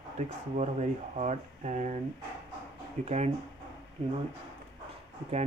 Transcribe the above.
Tricks were very hard, and you can